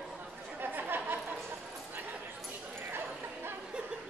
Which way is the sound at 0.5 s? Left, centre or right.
Right.